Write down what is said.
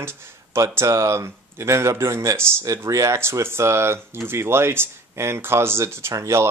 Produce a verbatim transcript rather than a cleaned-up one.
But um, it ended up doing this. It reacts with uh, U V light and causes it to turn yellow.